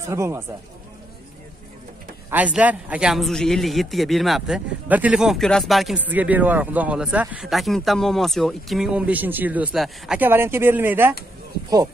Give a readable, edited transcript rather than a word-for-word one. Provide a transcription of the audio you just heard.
Sir bo'lmasa. Azizlar, akamiz уже 57 ga bermabdi. Bir telefon qilib ko'rasiz, balkim sizga berib yuborar, xudo xolasa. Dokumentdan muammosi yo'q. 2015-yil do'stlar. Aka, variantga berilmaydi. Xo'p.